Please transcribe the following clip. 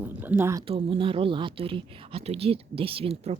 На тому, на ролаторі, а тоді десь він пропав.